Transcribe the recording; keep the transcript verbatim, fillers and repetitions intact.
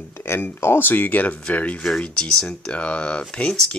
And also you get a very, very decent uh, paint scheme.